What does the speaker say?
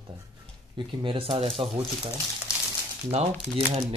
है, क्योंकि मेरे साथ ऐसा हो चुका है। नाउ ये है।